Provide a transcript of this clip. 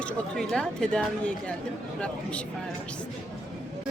Otuyla tedaviye geldim. Rabbim şifa versin.